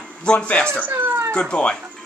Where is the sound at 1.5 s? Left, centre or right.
Centre.